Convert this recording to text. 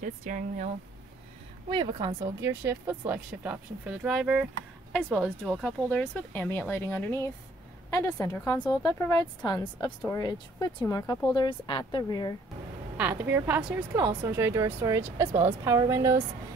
Steering wheel. We have a console gear shift with select shift option for the driver, as well as dual cup holders with ambient lighting underneath, and a center console that provides tons of storage with two more cup holders at the rear. At the rear, passengers can also enjoy door storage as well as power windows.